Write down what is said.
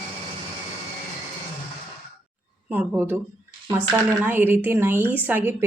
ನೋಡ್ಬೋದು, ಮಸಾಲೆನ ಈ ರೀತಿ ನೈಸಾಗಿ.